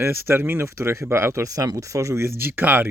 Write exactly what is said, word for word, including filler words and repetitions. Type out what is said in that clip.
Z terminów, które chyba autor sam utworzył, jest dzikariusz.